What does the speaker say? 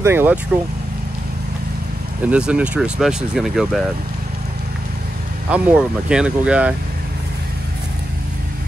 Anything electrical in this industry especially is going to go bad. I'm more of a mechanical guy.